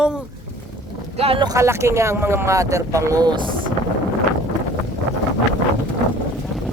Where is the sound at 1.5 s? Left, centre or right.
Right.